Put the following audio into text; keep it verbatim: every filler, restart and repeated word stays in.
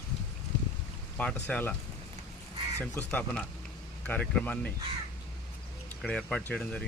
పాఠశాల శంకుస్థాపన కార్యక్రమాన్ని ఇక్కడ ఏర్పాటు చేయడం జరిగింది.